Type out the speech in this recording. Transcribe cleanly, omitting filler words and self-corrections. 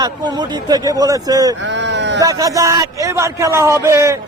Committee থেকে বলেছে। দেখা যাক এবার খেলা হবে।